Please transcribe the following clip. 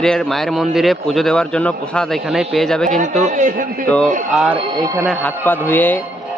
মায়ের মন্দিরে পুজো দেওয়ার জন্য প্রসাদ এখানে পেয়ে যাবে কিন্তু। তো আর এইখানে হাত পা ধুয়ে।